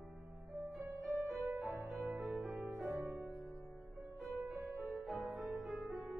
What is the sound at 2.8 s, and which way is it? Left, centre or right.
Music, right.